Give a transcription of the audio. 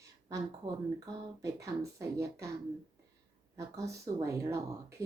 บางคนก็ไปทำศัลยกรรม แล้วก็สวยหล่อขึ้น